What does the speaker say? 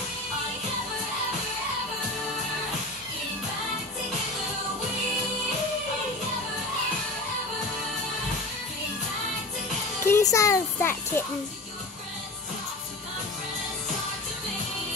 Can you silence that kitten?